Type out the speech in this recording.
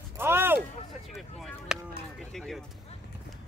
Oh! Such a good point. Good thinking.